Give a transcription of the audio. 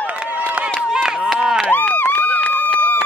Nice.